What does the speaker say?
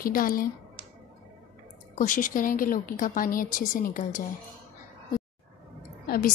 डालें। कोशिश करें कि लौकी का पानी अच्छे से निकल जाए। अब।